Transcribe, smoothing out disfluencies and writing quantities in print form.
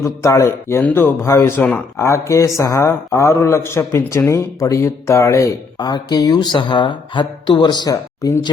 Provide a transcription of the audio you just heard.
ಇರುತ್ತಾಳೆ ಎಂದು ಭಾವಿಸೋಣ. ಆಕೆ ಸಹ 6 ಲಕ್ಷ ಪಿಂಚಣಿ ಪಡೆಯುತ್ತಾಳೆ. ಆಕೆಯೂ ಸಹ 10 ವರ್ಷ ಪಿಂಚಣಿ.